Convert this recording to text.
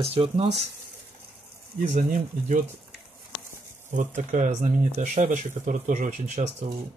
От нас. И за ним идет вот такая знаменитая шайбочка, которая тоже очень часто у